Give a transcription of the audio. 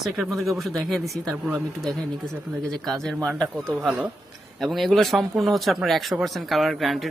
একটা আপনাদেরকে অবশ্যই দেখিয়ে দিছি, তারপর আমি একটু দেখাই নিতেছি আপনাদেরকে যে কাজের মানটা কত ভালো। এবং এগুলো সম্পূর্ণ হচ্ছে আপনার 100% কালার গ্যারান্টি।